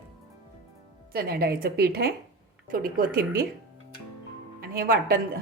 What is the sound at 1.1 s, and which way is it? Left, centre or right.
Speech, right.